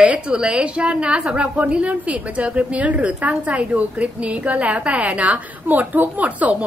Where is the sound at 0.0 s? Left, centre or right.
Centre.